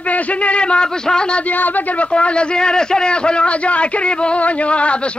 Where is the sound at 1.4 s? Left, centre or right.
Left.